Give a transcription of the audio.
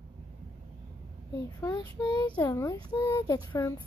A flashlight that looks like it's from